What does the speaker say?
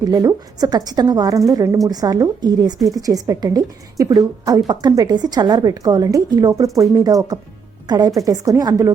పిల్లలు. సో ఖచ్చితంగా వారంలో 2-3 సార్లు ఈ రెసిపీ అయితే చేసి పెట్టండి. ఇప్పుడు అవి పక్కన పెట్టేసి చల్లార పెట్టుకోవాలండి. ఈ లోపల పొయ్యి మీద ఒక కడాయి పెట్టేసుకొని అందులో